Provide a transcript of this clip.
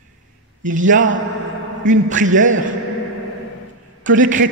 Il y a une prière que les chrétiens